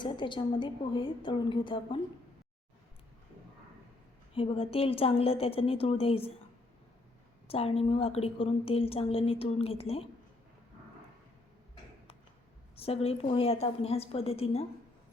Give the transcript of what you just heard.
त्याच्यामध्ये पोहे तळून घेऊत आपण. हे बघा, तेल चांगलं त्याचं नितळू द्यायचं. चाळणी मी वाकडी करून तेल चांगलं नितळून घेतलं आहे. सगळे पोहे आता आपण ह्याच पद्धतीनं.